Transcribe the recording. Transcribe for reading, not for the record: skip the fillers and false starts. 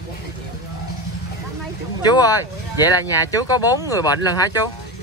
Chú ơi, vậy là nhà chú có 4 người bệnh lần hả chú?